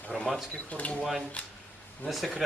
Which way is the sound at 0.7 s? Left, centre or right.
Left.